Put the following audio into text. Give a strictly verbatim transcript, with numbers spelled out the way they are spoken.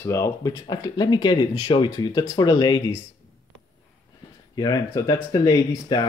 Well, which actually, let me get it and show it to you. That's for the ladies. Here I am. So that's the ladies down.